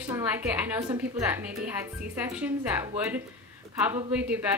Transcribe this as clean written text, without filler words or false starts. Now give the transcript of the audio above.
Personally like it. I know some people that maybe had C-sections that would probably do better.